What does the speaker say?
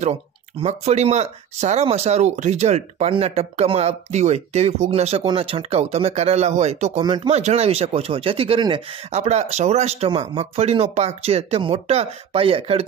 મિત્રો, મગફળીમાં સારામાં સારું રિઝલ્ટ પાનના ટપકામાં આપતી હોય તેવી ફૂગનાશકોના છંટકાવ તમે કરેલા હોય તો કોમેન્ટમાં જણાવી શકો છો, જેથી કરીને આપણા સૌરાષ્ટ્રમાં મગફળીનો પાક છે તે મોટા પાયે ખેડૂત.